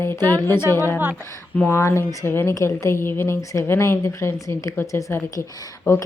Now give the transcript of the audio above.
అయితే ఇల్లు చేరాను. మార్నింగ్ 7కి వెళ్తే ఈవినింగ్ 7 అయింది ఫ్రెండ్స్ ఇంటికి వచ్చేసరికి. ఓకే.